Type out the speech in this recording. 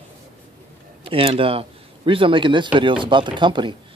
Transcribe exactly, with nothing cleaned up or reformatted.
And uh, the reason I'm making this video is about the company.